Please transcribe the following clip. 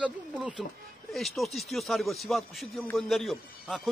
Bulursun. Eş dost istiyor sarı göz. Sivas kuşu diyorum gönderiyorum. Ha.